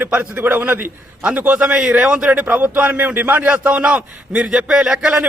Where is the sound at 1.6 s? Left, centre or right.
Centre.